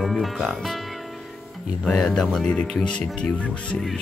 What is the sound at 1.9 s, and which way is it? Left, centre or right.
A man's voice, centre.